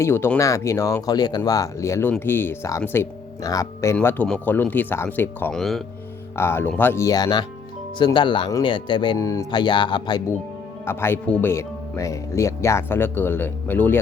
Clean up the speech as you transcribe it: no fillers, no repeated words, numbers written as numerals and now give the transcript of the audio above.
ที่อยู่ตรงหน้าพี่น้องเขาเรียกกันว่าเหรียญรุ่นที่ 30 นะครับเป็นวัตถุมงคลรุ่นที่ 30 ของ หลวงพ่อเอียนะ ซึ่งด้านหลังเนี่ยจะเป็นพญาอภัยภูเบศรแม่เรียกยากซะเหลือเกินเลย ไม่รู้เรียก